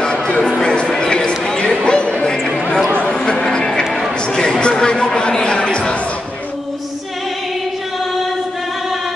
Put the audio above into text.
Our good friends from ESPN, letting you know it's game time. Ain't nobody. Oh, say does that.